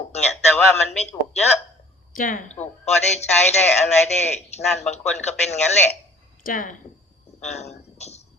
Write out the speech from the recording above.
เนี่ย แต่ว่ามันไม่ถูกเยอะ จ้า ถูกพอได้ใช้ได้อะไรได้นั่นบางคนก็เป็นงั้นแหละ จ้า อืม